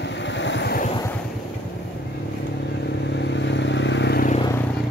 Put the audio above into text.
(no speech)